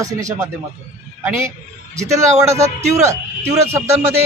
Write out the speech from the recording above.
सेनेच्या माध्यमातून आणि जितेंद्र आव्हाडाचा तीव्र तीव्र शब्दांमध्ये.